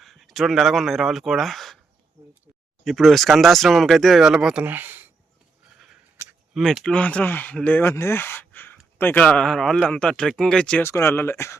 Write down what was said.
చూడండి ఎలాగున్నాయి రాళ్ళు కూడా. ఇప్పుడు స్కందాశ్రమంకి అయితే వెళ్ళబోతున్నాం. మెట్లు మాత్రం లేవండి. ఇక్కడ రాళ్ళు అంతా ట్రెక్కింగ్ అయితే చేసుకుని వెళ్ళాలి.